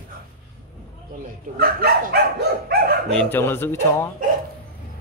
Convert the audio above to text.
Con này trông Nhìn trông nó giữ chó.